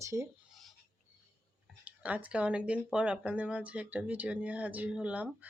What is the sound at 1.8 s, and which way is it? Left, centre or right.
Speech, right.